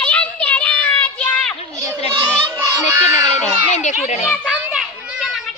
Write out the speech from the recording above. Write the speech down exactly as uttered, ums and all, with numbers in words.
എന്റെ രാജ്യം. നെറ്റ് എന്റെ കൂടെ.